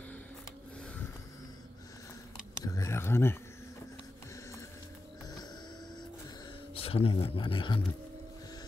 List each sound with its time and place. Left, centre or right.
2.6 s speech: centre
6.7 s speech: left